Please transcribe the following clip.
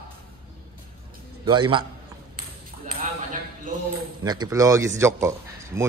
25. Nyakit pelo lagi si Joko.